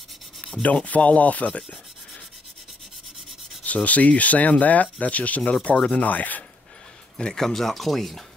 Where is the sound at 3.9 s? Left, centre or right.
Left.